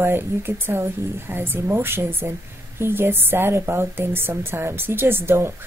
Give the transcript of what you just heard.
But you could tell he has emotions and he gets sad about things sometimes. He just don't.